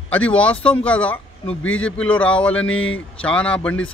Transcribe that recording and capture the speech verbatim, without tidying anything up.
అది వాస్తవం కాదా? నువ్వు బీజేపీలో రావాలని చాలా బండి.